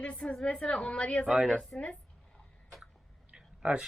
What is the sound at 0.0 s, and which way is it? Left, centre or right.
A woman's voice, left.